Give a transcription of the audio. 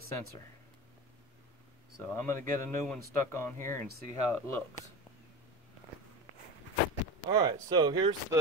Sensor. So I'm going to get a new one stuck on here and see how it looks. Alright, so here's the